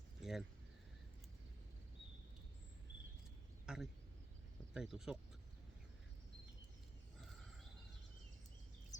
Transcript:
Yan. Ari. Patay, tusok.